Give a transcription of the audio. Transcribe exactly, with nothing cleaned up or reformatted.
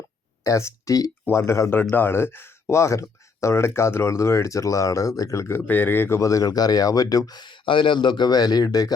S T one hundred ആണ് വാഹനം. നമ്മുടെ ഡെക്കാത്തലോണിൽ നിന്ന് മേടിച്ചിട്ടുള്ളതാണ്. നിങ്ങൾക്ക് പേര് കേൾക്കുമ്പോൾ നിങ്ങൾക്ക് അറിയാൻ പറ്റും അതിലെന്തൊക്കെ വിലയുണ്ട്.